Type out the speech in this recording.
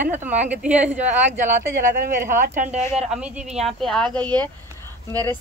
मेहनत मांगती है, जो आग जलाते जलाते मेरे हाथ ठंडे हो गए। और अम्मी जी भी यहाँ पे आ गई है मेरे।